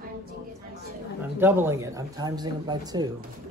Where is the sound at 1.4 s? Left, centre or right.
Centre.